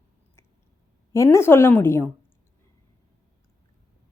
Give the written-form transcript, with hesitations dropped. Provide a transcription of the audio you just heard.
என்ன சொல்ல முடியும்?